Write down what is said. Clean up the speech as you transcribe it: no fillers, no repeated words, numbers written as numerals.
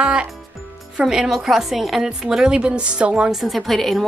From Animal Crossing, and it's literally been so long since I played Animal